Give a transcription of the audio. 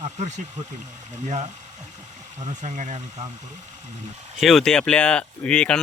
आकर्षित होतील या अनुषंगाने आम्ही काम करू. धन्यवाद. हे होते आपल्या विवेकानंद.